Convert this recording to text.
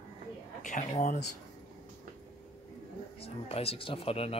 Cat liners. Some basic stuff. I don't know.